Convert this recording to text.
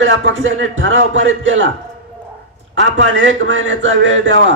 सगळ्या पक्षाने ठराव पारित केला, आपण एक महिन्याचा वेळ द्यावा.